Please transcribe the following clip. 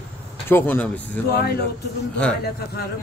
Çok önemli sizin aminler. Duayla otururum, duayla kalkarım.